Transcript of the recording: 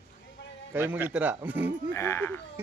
ಕೈ ಮುಗಿತೀರಾ?